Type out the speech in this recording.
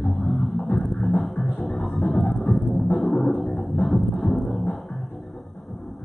(no speech)